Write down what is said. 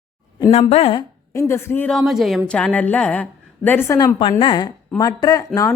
நம்ம இந்த ஸ்ரீராம ஜெயம் சேனலில் தரிசனம் பண்ண மற்ற 4